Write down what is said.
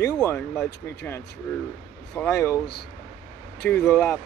New one lets me transfer files to the laptop.